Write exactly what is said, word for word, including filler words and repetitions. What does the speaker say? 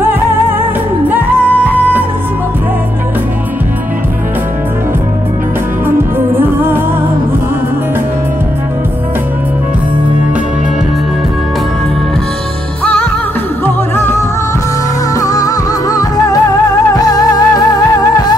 Bene, si va bene. Ancora, ancora.